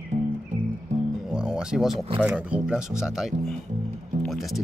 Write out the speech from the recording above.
On va essayer de voir si on peut faire un gros plan sur sa tête. On va tester.